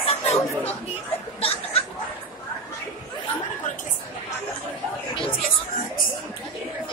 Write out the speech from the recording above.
I'm gonna go to kiss.